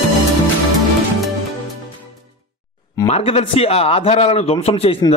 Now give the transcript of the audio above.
మార్గదర్శి ఆ ఆధారాలను ధ్వంసం చేసిందా?